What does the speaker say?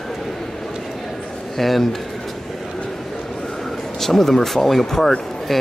And some of them are falling apart.